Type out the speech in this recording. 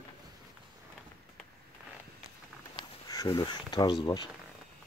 Şöyle şu tarz var.